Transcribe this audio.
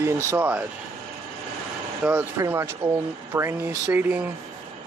The inside. So it's pretty much all brand new seating.